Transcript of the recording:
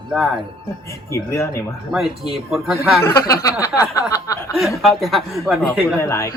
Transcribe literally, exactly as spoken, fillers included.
ได้ ถีบเรือนี่มา ไม่ถีบคนข้างๆ อาจารย์วัน ขอบคุณ นี้ครับ หลายๆ